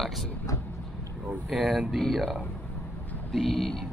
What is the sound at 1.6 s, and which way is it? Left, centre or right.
Speech, right.